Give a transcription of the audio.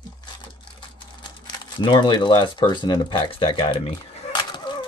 Normally the last person in a pack's that guy to me.